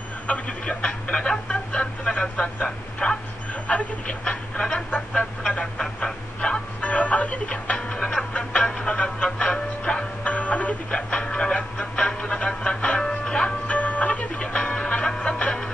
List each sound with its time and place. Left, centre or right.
0.3 s speech: left
5.5 s a sound: left
6.8 s music: left
7.7 s music: centre
8.3 s music: left
13.7 s music: left